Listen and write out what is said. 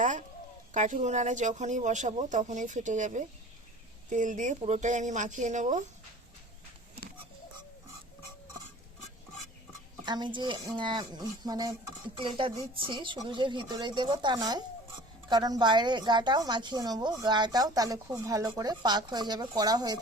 কাঠুর উনানে যখনই বসাবো তখনই ফেটে যাবে। তেল দিয়ে পুরোটাই আমি মাখিয়ে নেব। আমি যে মানে তেলটা দিচ্ছি শুধু যে ভিতরেই দেবো তা নয়, কারণ বাইরে গাটাও মাখিয়ে নেবো। গাটাও তাহলে খুব ভালো করে পাক হয়ে যাবে, কড়া হয়ে।